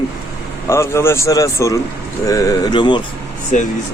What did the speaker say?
Arkadaşlara sorun. Römork servis.